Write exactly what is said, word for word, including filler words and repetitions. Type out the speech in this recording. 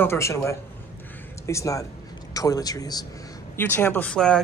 Don't throw shit away. At least not toiletries. U-Tampa flag.